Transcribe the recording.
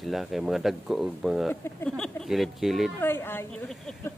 Sila kay mga dagko og mga kilid-kilid. Ay, ayo.